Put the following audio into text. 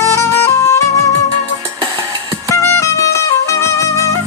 (no speech)